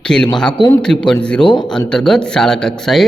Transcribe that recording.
ખેલ મહાકુંભ 3.0 અંતર્ગત શાળા કક્ષાએ.